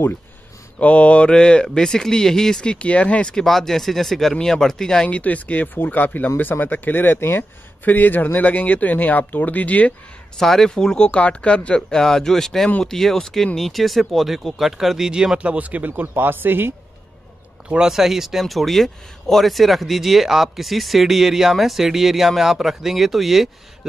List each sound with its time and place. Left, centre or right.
0.7 s speech: left
3.3 s speech: centre
5.0 s speech: left
10.3 s speech: centre
11.1 s speech: left
11.9 s speech: centre; by 15.9 s right
16.0 s speech: right
17.6 s speech: centre